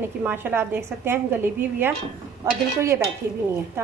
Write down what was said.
देखिए माशाल्लाह आप देख सकते हैं गली भी हुई है और बिल्कुल ये बैठी भी नहीं है।